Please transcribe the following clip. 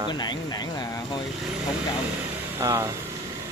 Có nản nản là thôi không cao. À.